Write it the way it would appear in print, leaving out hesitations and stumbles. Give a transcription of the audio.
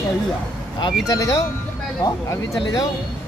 अभी चले जाओ, अभी चले जाओ।